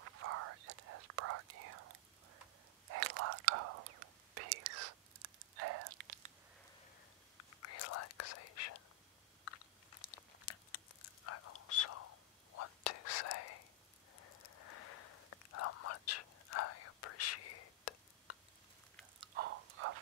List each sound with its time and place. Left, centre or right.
0.0 s whispering: right
7.3 s whispering: left
9.4 s crunch: left
14.2 s whispering: left
19.1 s a sound: right